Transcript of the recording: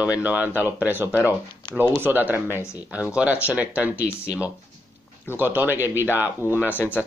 9,90 l'ho preso, però lo uso da 3 mesi, ancora ce n'è tantissimo. Un cotone che vi dà una sensazione.